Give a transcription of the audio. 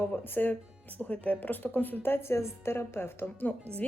Це, слухайте, просто консультація з терапевтом. Ну, звісно.